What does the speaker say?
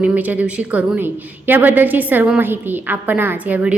पौर्णिमेच्या दिवशी करू नये याबद्दलची सर्व माहिती आपण आज या व्हिडिओ.